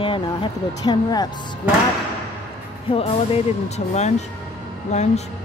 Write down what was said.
And I have to go 10 reps. Squat, heel elevated into lunge, lunge,